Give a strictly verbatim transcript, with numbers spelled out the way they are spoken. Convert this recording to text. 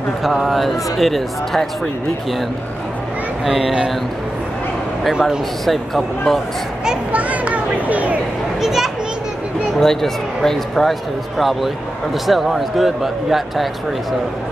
Because it is tax-free weekend and everybody wants to save a couple bucks. It's fine over here. You just needed to Well, they just raise prices probably, or the sales aren't as good, but you got tax-free, so.